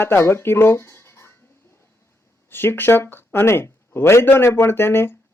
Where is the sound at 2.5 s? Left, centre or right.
Left.